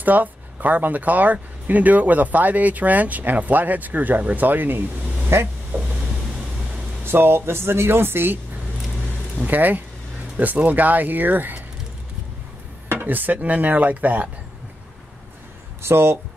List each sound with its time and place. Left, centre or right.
0.0 s speech: right
5.3 s speech: right
7.1 s speech: right
9.5 s speech: right
13.0 s speech: right
15.8 s speech: right